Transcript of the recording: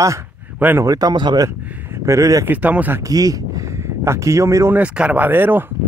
Bueno, ahorita vamos a ver. Pero mire, aquí estamos aquí. Aquí yo miro un escarbadero.